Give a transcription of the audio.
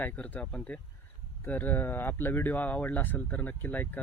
काय करतो आपण ते. तर आपला व्हिडिओ आवडला असेल तर नक्की लाईक करा.